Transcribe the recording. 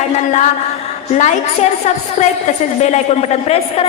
चॅनलला like, share, subscribe तसेच bell icon button press करा.